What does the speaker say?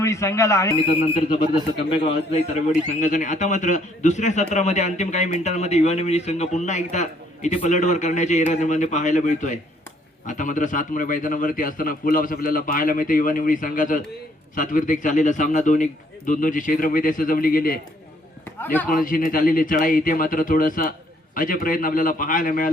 संघाला आणि नंतर जबरदस्त कमबॅक वाजलाय तरवेवाडी संघाचा आणि आता मात्र दुसऱ्या सत्रामध्ये अंतिम काही मिनिटांमध्ये युवा निवडी संघ पुन्हा एकदा इथे पलटवार करण्याच्या इराद्यामध्ये पाहायला मिळतोय. आता मात्र 7 मुळे मैदानावरती असताना फुल हाऊस आपल्याला पाहायला मिळते युवा निवडी संघाचं. 7-1 चाललेला सामना, 2-2-2ची क्षेत्रवेधे सजवली गेली. लेफ्ट कॉर्नरची चाललेली चढाई, इथे मात्र थोडासा अजय प्रयत्न आपल्याला पाहायला मिळाला.